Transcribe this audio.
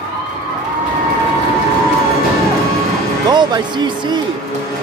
Goal by CC.